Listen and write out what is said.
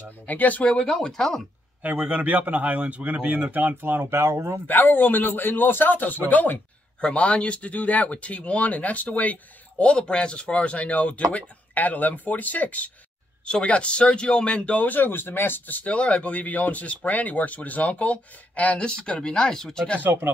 And guess where we're going? Tell them. Hey, we're going to be up in the Highlands. We're going to be in the Don Fulano Barrel Room. Barrel Room in Los Altos. So, we're going. Herman used to do that with T1, and that's the way all the brands, as far as I know, do it at 1146. So we got Sergio Mendoza, who's the master distiller. I believe he owns this brand. He works with his uncle. And this is going to be nice. What you got? Just open up.